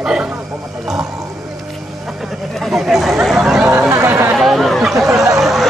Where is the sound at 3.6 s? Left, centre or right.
Right.